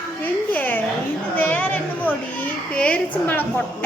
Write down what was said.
எங்க இது வேற என்னமோடி, பேரிச்சம்பழம் கொட்டை.